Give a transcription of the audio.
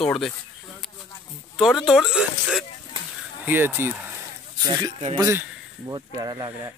तोड़ दे, तोड़ दे, तोड़ दे। ये चीज़ बहुत प्यारा लग रहा है।